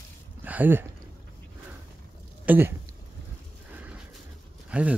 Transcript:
Ajde. Ajde. Ajde.